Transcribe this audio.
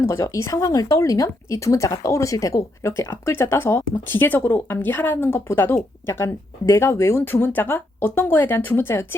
거죠. 이 상황을 떠올리면 이 두 문자가 떠오르실 테고, 이렇게 앞글자 따서 막 기계적으로 암기하라는 것보다도 약간 내가 외운 두 문자가 어떤 거에 대한 두 문자였지?